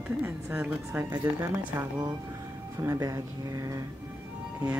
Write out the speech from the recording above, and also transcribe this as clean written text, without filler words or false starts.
The inside looks like. I just got my towel from my bag here. And